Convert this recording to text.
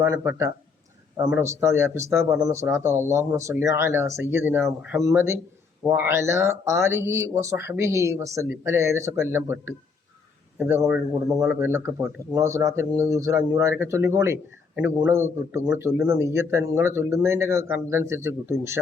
ബഹുമാനപ്പെട്ട നമ്മുടെ ഉസ്താദ് യാഫി ഉസ്താദ് പറഞ്ഞ സ്വലാത്ത് അല്ലാഹുമ്മ സ്വല്ലി അലാ സയ്യിദിനാ മുഹമ്മദിൻ വഅലാ ആലിഹി വസഹ്ബിഹി വസല്ലിം. അതിൽ ഏകദേശമൊക്കെ എല്ലാം പെട്ട്, ഇത് നിങ്ങളുടെ കുടുംബങ്ങളുടെ പേരിലൊക്കെ പെട്ട്. നിങ്ങളെ സ്വലാത്തിൽ നിങ്ങൾ ദിവസം 500,000 ചൊല്ലിക്കോളി, അതിന്റെ ഗുണം നിങ്ങൾക്ക് കിട്ടും. നിങ്ങൾ ചൊല്ലുന്ന നെയ്യത്ത് നിങ്ങളെ ചൊല്ലുന്നതിന്റെ ഒക്കെ കണ്ടനുസരിച്ച് കിട്ടും ഇൻഷാ.